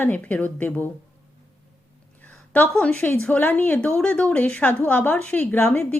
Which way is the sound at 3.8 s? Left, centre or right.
Centre.